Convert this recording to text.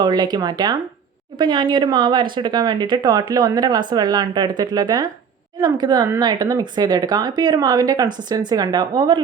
ബൗളിലേക്ക് മാറ്റാം. ഇപ്പോൾ ഞാൻ ഈ ഒരു മാവ് അരച്ചെടുക്കാൻ വേണ്ടിയിട്ട് ടോട്ടൽ 1.5 ഗ്ലാസ് വെള്ളമാണ് കേട്ടോ എടുത്തിട്ടുള്ളത്. ഇനി നമുക്കിത് നന്നായിട്ടൊന്ന് മിക്സ് ചെയ്തെടുക്കാം. ഇപ്പോൾ ഈ ഒരു മാവിന്റെ കൺസിസ്റ്റൻസി കണ്ടോ, ഓവർ